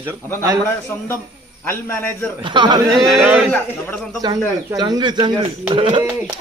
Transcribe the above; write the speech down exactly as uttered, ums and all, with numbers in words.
അപ്പൊ നമ്മുടെ സ്വന്തം അൽ മാനേജർ, നമ്മുടെ സ്വന്തം ചങ്ക് ചങ്ക് ചങ്ക്.